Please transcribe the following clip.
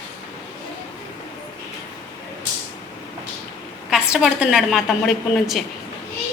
కష్టపడుతున్నాడు మా తమ్ముడు ఇప్పటి నుంచే.